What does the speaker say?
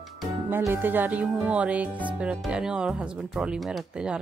मैं लेते जा रही हूँ और एक इस पर रखते जा रही हूँ और हस्बैंड ट्रॉली में रखते जा रहे हैं।